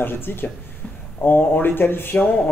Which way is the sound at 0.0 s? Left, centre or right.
Left.